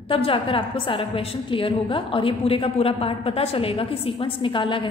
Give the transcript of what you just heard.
तब जाकर आपको सारा क्वेश्चन क्लियर होगा और ये पूरे का पूरा पार्ट पता चलेगा कि सीक्वेंस निकाला।